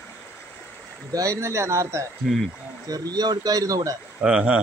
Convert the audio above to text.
ഇതായിരുന്നില്ല നേരത്തെ, ചെറിയ ഒഴുക്കായിരുന്നു ഇവിടെ.